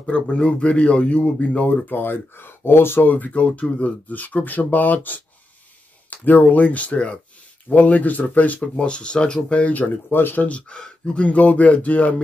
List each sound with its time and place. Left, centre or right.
0.0 s speech: left
1.9 s speech: left
3.1 s speech: left
8.7 s speech: centre; by 10.5 s left
10.5 s speech: left